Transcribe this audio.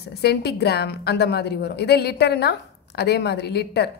Centigram அந்த மாதிரி வரும். இதே லிட்டர்னா அதே மாதிரி லிட்டர்.